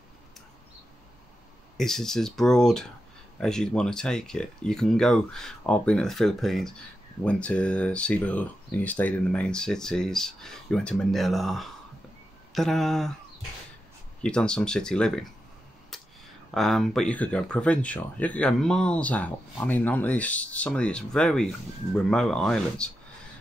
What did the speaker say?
It's as broad as you'd want to take it. You can go, I've been to the Philippines, went to Cebu, and you stayed in the main cities. You went to Manila. Ta-da! You've done some city living. But you could go provincial. You could go miles out. I mean, on some of these very remote islands.